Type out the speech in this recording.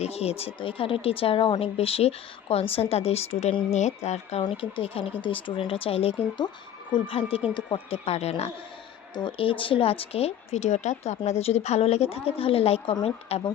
দেখিয়েছি। তো এখানে টিচাররা অনেক বেশি কনসার্ন তাদের স্টুডেন্ট নিয়ে, তার কারণে কিন্তু এখানে কিন্তু স্টুডেন্টরা চাইলে কিন্তু ভুলভ্রান্তি কিন্তু করতে পারে না। তো এই ছিল আজকে ভিডিওটা। তো আপনাদের যদি ভালো লেগে থাকে তাহলে লাইক, কমেন্ট এবং